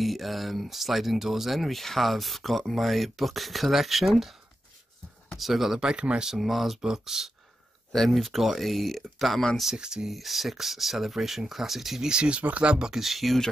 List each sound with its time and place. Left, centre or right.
0.0 s speech: centre
5.9 s speech: right
6.2 s speech: centre
7.9 s speech: centre
9.8 s speech: centre
10.1 s speech: centre
12.1 s speech: right; by 13.4 s centre